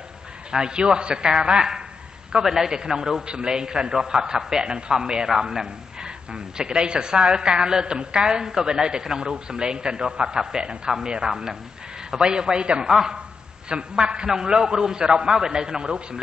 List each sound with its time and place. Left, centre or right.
0.5 s speech: right
2.4 s a man's voice: centre
2.7 s speech: right
4.6 s speech: right; by 5.7 s centre
5.9 s a man's voice: right